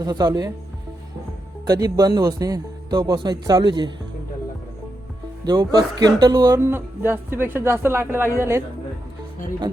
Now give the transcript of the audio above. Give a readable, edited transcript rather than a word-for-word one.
तसं चालू आहे, कधी बंद होत नाही तेव्हापासून हे चालूच आहे. जवळपास क्विंटलवर जास्तीपेक्षा जास्त लाकडे लागली झालेत.